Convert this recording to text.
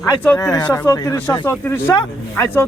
I 3400, 3400, 3400, I.